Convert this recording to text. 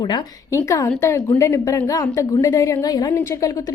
కూడా ఇంకా అంత గుండె నిబ్బరంగా, అంత గుండె ధైర్యంగా ఎలా నించగలుగుతున్నారు?